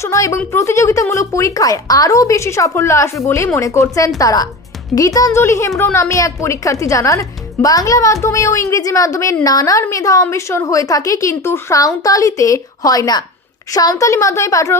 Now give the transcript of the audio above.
এবং প্রতিযোগিতামূলক পরীক্ষায় আরও বেশি সাফল্য আসবে বলে মনে করছেন তারা। গীতাঞ্জলি হেমব্রম নামে এক পরীক্ষার্থী জানান, বাংলা মাধ্যমে ও ইংরেজি মাধ্যমে নানান মেধা অন্বেষণ হয়ে থাকে, কিন্তু সাঁওতালিতে হয় না। সাঁওতালি মাধ্যমে।